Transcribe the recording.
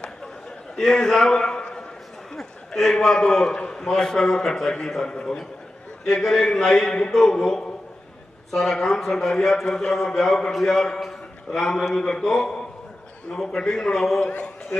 ये साहब एक बात और मास्टर का खर्चा की था बताऊं। एक नाई बुढ़ो हो सारा काम संटा दिया, छोरा छोरा का ब्याह कर दिया, राम रमी करतो वो कटिंग बनाओ।